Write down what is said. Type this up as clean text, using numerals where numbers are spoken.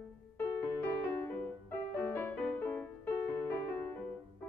(no speech)